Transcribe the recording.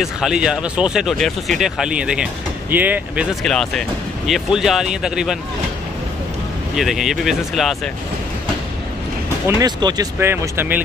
खाली जा, 100 से 150 सीटें खाली हैं। देखें ये बिज़नेस क्लास है, ये फुल जा रही हैं तकरीबन। ये देखें ये भी बिज़नेस क्लास है। 19 कोचेस पे मुश्तमिल।